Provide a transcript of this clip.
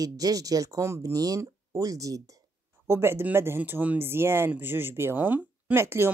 الدجاج ديالكم بنين ولذيذ. وبعد ما دهنتهم مزيان بجوج بيهم، جمعت لهم.